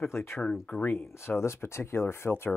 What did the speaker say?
Typically turn green. So this particular filter